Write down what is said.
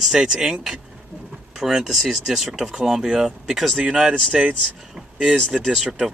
States Inc., parentheses, District of Columbia, because the United States is the District of